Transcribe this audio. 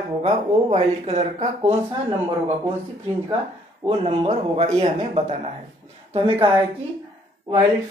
होगा वो violet colour का कौन सा नंबर होगा, कौन सी फ्रिंज का वो नंबर होगा, ये हमें बताना है। तो हमें कहा है कि वायलेट।